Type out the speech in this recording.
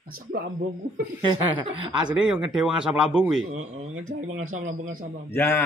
Asam lambung. Asline yo ngedhe wong asam lambung kuwi. Heeh, ngejake wong asam lambung, asam lambung. Ya.